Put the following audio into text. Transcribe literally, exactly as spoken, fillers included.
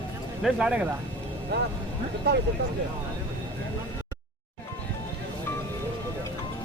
Place ఆడే కదా.